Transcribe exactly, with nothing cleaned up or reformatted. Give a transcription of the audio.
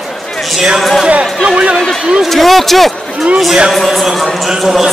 이재영 선수, 쭉 올려, 쭉 올려. 쭉쭉. 이재영 선수, 강준서 선수.